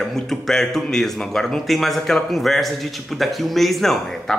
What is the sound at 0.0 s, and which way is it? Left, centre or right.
A man's voice, centre.